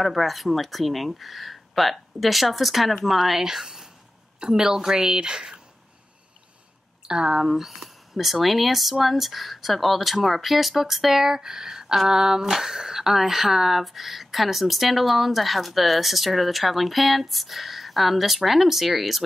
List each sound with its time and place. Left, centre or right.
0.0 s speech: centre
3.6 s a sound: centre
4.4 s speech: right
7.1 s speech: right
7.4 s speech: centre